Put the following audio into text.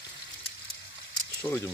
Soydum.